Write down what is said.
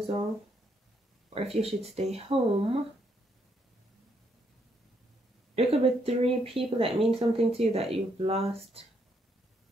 Or if you should stay home. There could be three people that mean something to you that you've lost.